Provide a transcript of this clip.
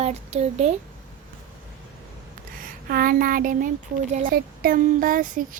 Birthday. ఆనాడే మేము పూజలు. సెప్టెంబర్ 6.